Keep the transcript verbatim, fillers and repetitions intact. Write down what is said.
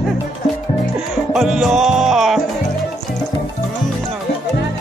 Hala!